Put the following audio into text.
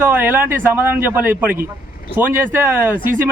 ఎలాంటి సమాధానం చెప్పలేదు ఇప్పటికీ. ఫోన్ చేస్తే సీసీ.